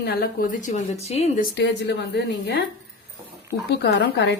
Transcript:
நல்லா கொதிச்சு வந்துருச்சு. இந்த ஸ்டேஜில் வந்து நீங்கள் உப்பு காரம் கரெக்டாக.